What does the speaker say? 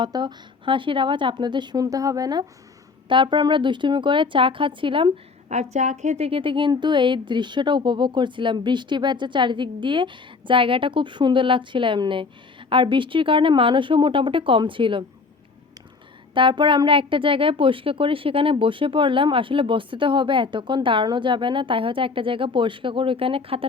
অত হাসির আওয়াজ আপনাদের শুনতে হবে না। তারপর আমরা দুষ্টুমি করে চা খাচ্ছিলাম, আর চা খেতে খেতে কিন্তু এই দৃশ্যটা উপভোগ করছিলাম। বৃষ্টি ভেজা চারিদিক দিয়ে জায়গাটা খুব সুন্দর লাগছিল এমনি, আর বৃষ্টির কারণে মানুষও মোটামুটি কম ছিল। তারপর আমরা একটা জায়গায় পরিষ্কার করে সেখানে বসে পড়লাম। আসলে বসতে তো হবে, এতক্ষণ দাঁড়ানো যাবে না, তাই হয়তো একটা জায়গা পরিষ্কার করে ওইখানে খাতা।